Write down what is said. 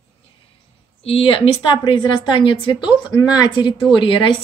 И места произрастания цветов на территории России.